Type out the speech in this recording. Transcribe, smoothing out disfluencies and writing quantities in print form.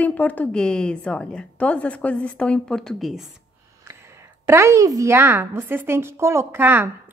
Em português, olha, todas as coisas estão em português. Para enviar, vocês têm que colocar.